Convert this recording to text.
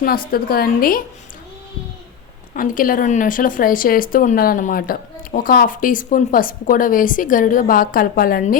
వస్తుంది కదండి, అందుకే ఇలా 2 నిమిషాలు ఫ్రై చేస్తూ ఉండాలన్నమాట. ఒక half tea spoon పసుపు కూడా వేసి గరిటెతో బాగా కలపాలండి.